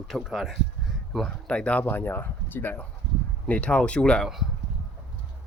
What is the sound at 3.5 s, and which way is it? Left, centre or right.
Speech, centre.